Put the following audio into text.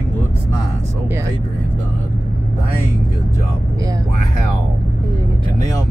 Looks nice. Old Adrian done a dang good job. Yeah. Wow. He did a good job. And them.